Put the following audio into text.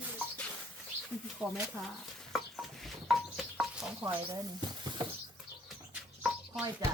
ขอแม่ค้า ของคอยด้วยนี่ ค่อยจะ